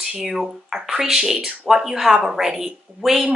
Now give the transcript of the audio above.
To appreciate what you have already way